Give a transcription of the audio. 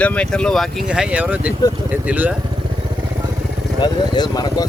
కిలోమీటర్లు walking high. ఎవరో తెలుగా కాదు, ఏదో మన కోసం.